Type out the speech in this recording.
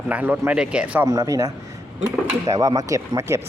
นะรถไม่ได้แกะซ่อมนะพี่นะ แต่ว่ามาเก็บ